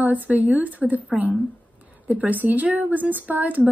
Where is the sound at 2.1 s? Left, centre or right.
Right.